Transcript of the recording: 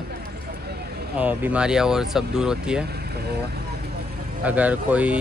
बीमारियाँ और सब दूर होती है। तो अगर कोई।